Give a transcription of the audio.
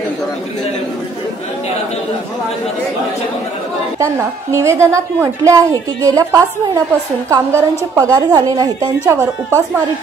त्यांना निवेदनात म्हटले आहे की गेल्या 5 महिन्यापासून कामगारांचे पगार झाले नाही, त्यांच्यावर उपासमारी.